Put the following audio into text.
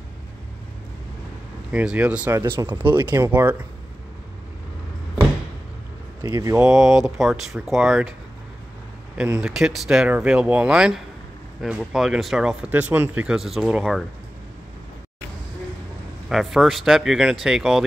Here's the other side. This one completely came apart. They give you all the parts required in the kits that are available online. And we're probably going to start off with this one because it's a little harder. All right, first step, you're going to take all